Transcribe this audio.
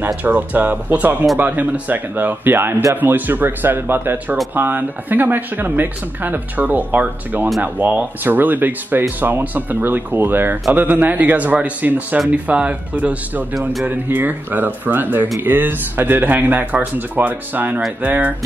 That turtle tub. We'll talk more about him in a second though. Yeah, I'm definitely super excited about that turtle pond. I think I'm actually gonna make some kind of turtle art to go on that wall. It's a really big space, so I want something really cool there. Other than that, you guys have already seen the 75. Pluto's still doing good in here. Right up front, there he is. I did hang that Carson's Aquatics sign right there.